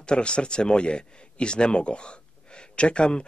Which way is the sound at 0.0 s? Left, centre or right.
Left.